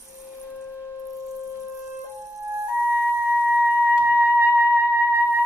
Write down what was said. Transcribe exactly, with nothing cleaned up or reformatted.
(no speech)